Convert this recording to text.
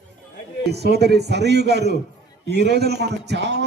సోదరి సరయు గారు ఈ రోజున మనం చాలా.